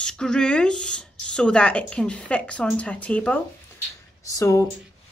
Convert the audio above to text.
Screws so that it can fix onto a table. So